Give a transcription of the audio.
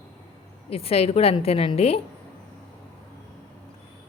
ఇటు సైడ్ కూడా అంతేనండి.